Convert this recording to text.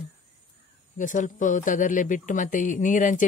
ಈಗ ಸ್ವಲ್ಪ ಹೊತ್ತು ಅದರಲ್ಲೇ ಬಿಟ್ಟು ಮತ್ತೆ ಈ ನೀರಂಚೆ.